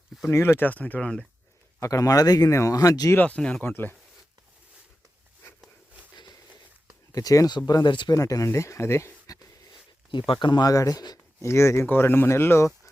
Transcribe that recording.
ఇప్పుడు నీళ్ళు వచ్చేస్తున్నాయి చూడండి. అక్కడ మడ దిగిందేమో, జీలు వస్తున్నాయి అనుకుంటలే. ఇక చేను శుభ్రం తడిచిపోయినట్టేనండి అది. ఈ పక్కన మాగాడి ఇంకో 2-3 నెలలు.